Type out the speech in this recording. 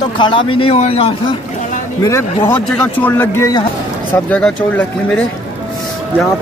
तो खड़ा भी नहीं हो रहा था, मेरे बहुत जगह चोट लग गई है, यहाँ सब जगह चोट लग गई मेरे यहाँ।